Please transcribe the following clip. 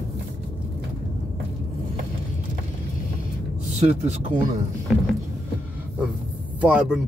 Surfers Corner, a vibrant